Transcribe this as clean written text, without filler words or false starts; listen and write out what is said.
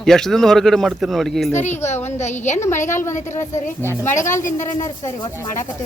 ಎಷ್ಟು ದಿನದ ಹೊರಗಡೆ ಮಾಡ್ತೀರಿ ನೀವು ಅಡುಗೆ ಇಲ್ಲಿ? ಸರ್, ಈಗ ಏನು ಮಳೆಗಾಲ ಬಂದೈತಿರಲ್ಲ ಸರ್, ಮಳೆಗಾಲದಿಂದನ ಸರ್ ಒಟ್ಟು ಮಾಡಾಕತ್ತೀವಿ.